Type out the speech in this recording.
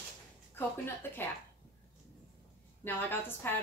Coconut the Cat. Now I got this pattern.